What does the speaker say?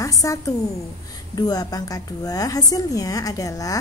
1. 2 pangkat 2 hasilnya adalah